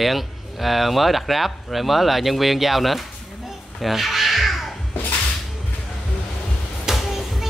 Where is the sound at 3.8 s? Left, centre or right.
Centre.